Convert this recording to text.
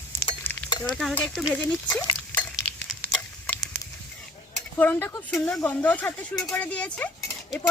এবার হালকা একটু ভেজে নিচ্ছি। ফোড়নটা খুব সুন্দর গন্ধও ছাড়তে শুরু করে দিয়েছে। এরপর।